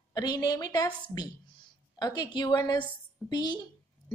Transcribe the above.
Rename it as B. Okay, Q1 is B.